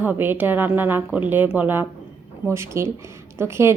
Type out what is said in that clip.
হবে, এটা রান্না না করলে বলা মুশকিল। তো খেয়ে।